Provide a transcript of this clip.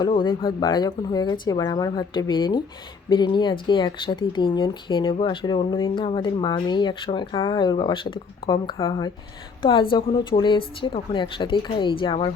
চলো, ওদের ভাত বাড়া যখন হয়ে গেছে, এবার আমার ভাতটা বেড়ে নিই। বেড়ে নিয়ে আজকে একসাথেই তিনজন খেয়ে নেবো। আসলে অন্যদিন তো আমাদের মা মেয়েই একসঙ্গে খাওয়া হয়, ওর বাবার সাথে খুব কম খাওয়া হয়। তো আজ যখন ও চলে এসছে তখন একসাথেই খাই। এই যে আমার।